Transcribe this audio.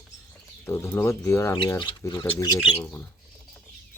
তো ধন্যবাদ ভিউয়ার, আমি আর ভিডিওটা দীর্ঘায়িত করবো না।